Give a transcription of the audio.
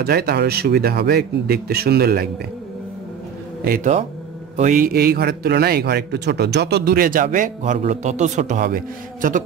যায় তাহলে সুবিধা হবে, দেখতে সুন্দর লাগবে। এই তো এই ঘরের তুলনায় এই ঘর একটু ছোট। যত দূরে যাবে ঘরগুলো তত ছোট হবে, যত।